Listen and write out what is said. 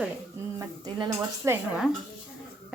ಮತ್ತು ಇಲ್ಲೆಲ್ಲ ಒರೆಸ್ಲ ಇನ್ನೂ.